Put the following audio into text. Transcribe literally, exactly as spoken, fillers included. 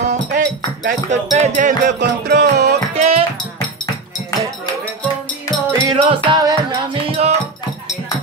Ey, ya estoy perdiendo el control. ¿Qué? Y lo sabe mi amigo.